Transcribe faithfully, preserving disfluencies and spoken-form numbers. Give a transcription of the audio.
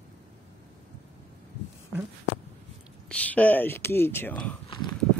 Cześć, Kicio.